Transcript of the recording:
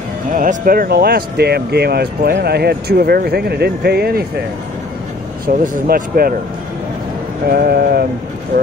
Well, that's better than the last damn game I was playing. I had two of everything and it didn't pay anything. So this is much better.